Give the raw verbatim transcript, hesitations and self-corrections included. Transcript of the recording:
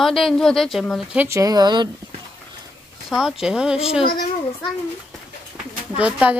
Nó đến thôi thế chỉ mà thế chế rồi sao chế hơi sư rồi ta.